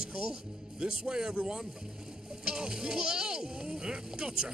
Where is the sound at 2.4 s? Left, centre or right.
Right.